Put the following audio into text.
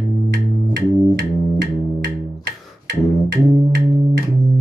(no speech)